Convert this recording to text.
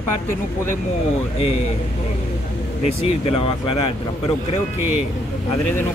Parte no podemos decírtela o aclarártela, pero creo que adrede no.